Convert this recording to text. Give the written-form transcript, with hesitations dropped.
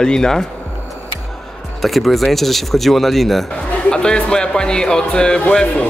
Lina. Takie były zajęcia, że się wchodziło na linę. A to jest moja pani od WF-u.